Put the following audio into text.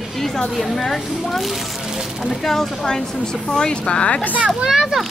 These are the American ones, and the girls have found some surprise bags. But that one has a